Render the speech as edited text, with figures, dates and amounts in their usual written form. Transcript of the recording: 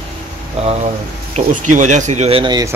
तो उसकी वजह से जो है ना ये।